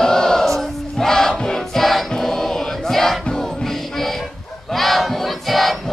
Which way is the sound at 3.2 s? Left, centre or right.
Centre.